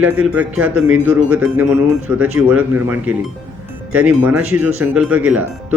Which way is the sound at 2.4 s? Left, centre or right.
Centre.